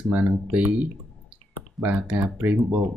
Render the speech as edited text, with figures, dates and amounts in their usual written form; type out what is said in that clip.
ស្មើនឹង2បាទ k' បូក។